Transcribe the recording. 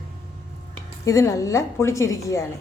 ഇത് നല്ല പുളിച്ചിരിക്കുകയാണ്.